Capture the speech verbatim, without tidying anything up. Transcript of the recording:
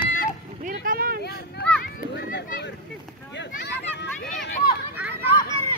Veer, come on.